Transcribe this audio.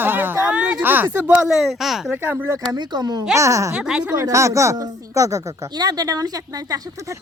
কামরুল যদি কিছু বলে তাহলে কামরুল খামি কমো। এ ভাই শোনেন, হ্যাঁ, ক ক ক ক ক। এরা বেটা মানুষ এক নারীতে আসক্ত।